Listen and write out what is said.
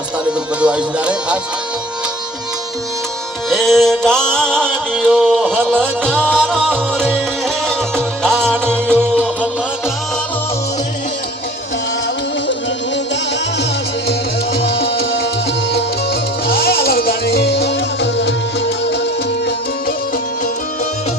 રસ્તાની ગ્રુપ બધું આવી છે ત્યારે ખાસ. એ ગાડીઓ હલકારો રે, ગાડીઓ હલકારો રે, જાવું રણુજા શેરવા. આય અલગદાણી.